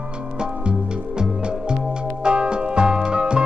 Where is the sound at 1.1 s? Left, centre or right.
Right.